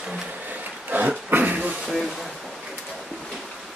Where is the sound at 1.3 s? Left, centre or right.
Right.